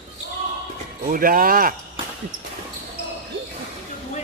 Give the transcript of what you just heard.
Udah.